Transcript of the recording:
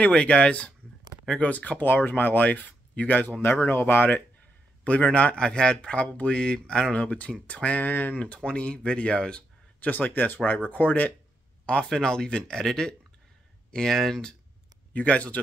Anyway, guys, there goes a couple hours of my life. You guys will never know about it. Believe it or not, I've had probably, I don't know, between 10 and 20 videos just like this where I record it. Often I'll even edit it, and you guys will just